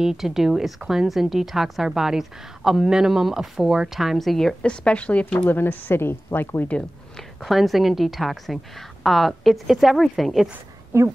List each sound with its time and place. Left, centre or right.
0.0 s speech: centre
4.6 s a woman's voice: left
5.5 s speech: left
7.4 s a woman's voice: centre
10.9 s speech: right